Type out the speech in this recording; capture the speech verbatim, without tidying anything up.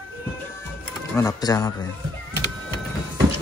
이건 나쁘지 않아 보여요.